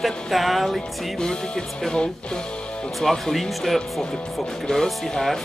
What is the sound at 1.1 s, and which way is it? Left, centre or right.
Music, centre.